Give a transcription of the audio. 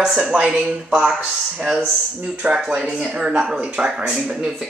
Fluorescent lighting box has new track lighting, or not really track lighting, but new